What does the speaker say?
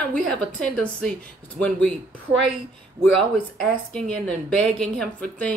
We have a tendency when we pray, we're always asking him and begging him for things.